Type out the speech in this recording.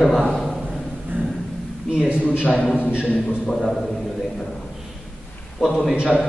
Prva. Nije slučajno uzvišeni gospodar odredio da je prva. O tome čak